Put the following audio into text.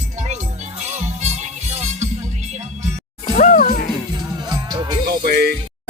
แล้วผมเข้าไป